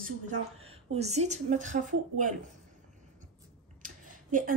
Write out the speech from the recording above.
الزبدة والزيت ما تخافوا والو، لأن.